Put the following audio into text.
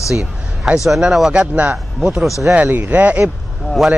الصين، حيث أننا وجدنا بطرس غالي غائب ولا.